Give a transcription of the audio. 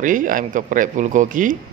Ayam geprek bulgogi.